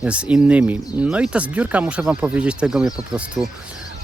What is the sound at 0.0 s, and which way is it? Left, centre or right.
Speech, centre.